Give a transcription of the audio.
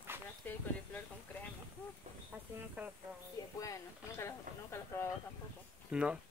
El coliflor con crema. Así nunca lo he probado. Sí, es bueno. Nunca lo he probado tampoco. No.